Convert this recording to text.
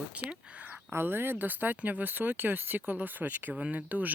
Але достатньо високі ось ці колосочки. Вони дуже